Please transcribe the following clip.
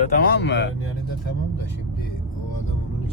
Tamam mı? Yanında tamam da şimdi o adam onun.